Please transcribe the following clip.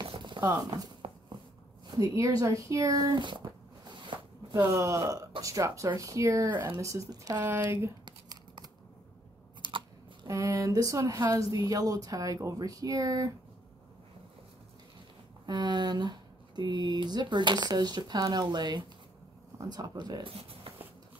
The ears are here, the straps are here, and this is the tag. And this one has the yellow tag over here. And the zipper just says Japan LA on top of it.